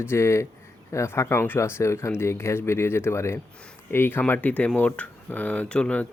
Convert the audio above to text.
যে ফাঁকা অংশ আছে ওইখান দিয়ে গ্যাস বেরিয়ে যেতে পারে। এই খামারটিতে মোট